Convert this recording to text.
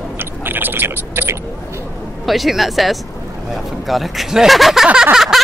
What do you think that says? I haven't got a clue.